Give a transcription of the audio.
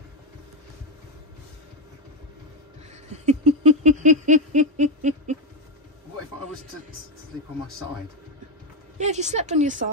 What if I was to sleep on my side? Yeah, if you slept on your side.